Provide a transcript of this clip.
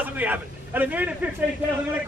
We have it. At 1,015,000.